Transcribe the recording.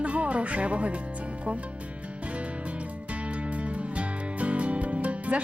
Рожевого відтінку. За